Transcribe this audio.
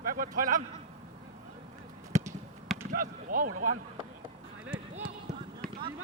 Backward ถอยหลัง Yes โอ้ระวัง